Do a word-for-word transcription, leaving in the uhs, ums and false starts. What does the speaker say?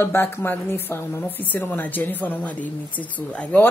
Back Magnifa, una no fit say no more na Jennifer no more dey imitate too. I got.